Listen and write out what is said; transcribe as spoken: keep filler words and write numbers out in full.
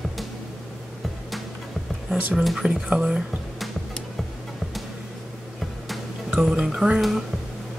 That's a really pretty color. Golden Crown.